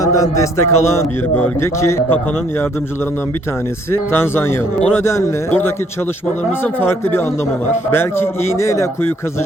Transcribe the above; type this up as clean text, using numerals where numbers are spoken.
Destek alan bir bölge ki Papa'nın yardımcılarından bir tanesi Tanzanyalı. O nedenle buradaki çalışmalarımızın farklı bir anlamı var. Belki iğneyle kuyu.